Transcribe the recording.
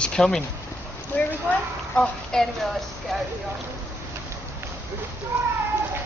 He's coming. Where are we going? Oh, anyway, let's just get out of here.